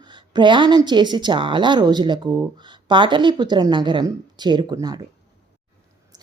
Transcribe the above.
ప్రయాణం చేసి చాలా రోజులకు పాటలీపుత్ర నగరం చేరుకున్నాడు.